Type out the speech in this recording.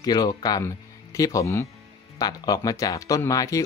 กิโลกรัมที่ผม ตัดออกมาจากต้นไม้ที่